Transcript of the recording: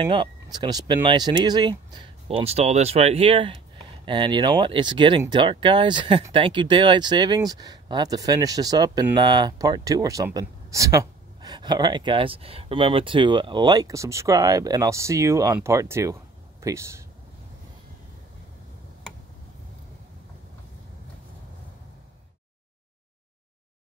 Up. It's going to spin nice and easy. We'll install this right here. And you know what? It's getting dark, guys. Thank you, daylight savings. I'll have to finish this up in part 2 or something. So, all right, guys. Remember to like, subscribe, and I'll see you on part 2. Peace.